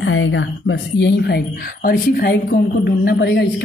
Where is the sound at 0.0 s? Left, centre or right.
Left.